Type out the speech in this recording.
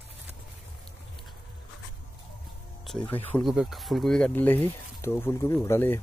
তো এই ফুলকবি কাটিলেহি, তো ফুলকবি ঘোটালে।